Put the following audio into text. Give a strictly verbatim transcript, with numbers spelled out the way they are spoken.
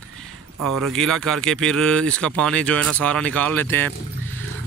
और गीला करके फिर इसका पानी जो है ना सारा निकाल लेते हैं।